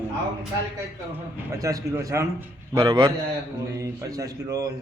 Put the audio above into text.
50 kilo છાણ. અને 50 kilo.